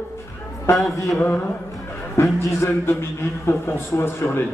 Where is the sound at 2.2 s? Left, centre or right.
Left.